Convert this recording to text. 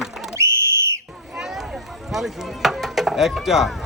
একটা।